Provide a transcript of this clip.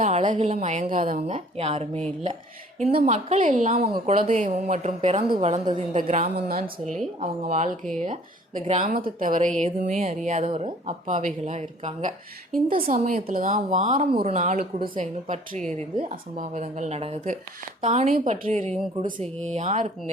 அழகில் மயங்காதவங்க யாருமே இல்லை. இந்த மக்கள் எல்லாம் அவங்க குலதெய்வம் மற்றும் பிறந்து வளர்ந்தது இந்த கிராமம்தான் சொல்லி அவங்க வாழ்க்கையை இந்த கிராமத்தை தவிர எதுவுமே அறியாத ஒரு அப்பாவிகளாக இருக்காங்க. இந்த சமயத்தில் தான் வாரம் ஒரு 4 குடிசைன்னு பற்றி எறிந்து அசம்பாவிதங்கள் நடக்குது. தானே பற்றி எரியும் குடிசையை யார்